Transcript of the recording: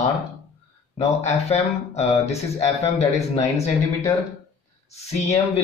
Now FM, this is FM, that is 9 centimeter. CM will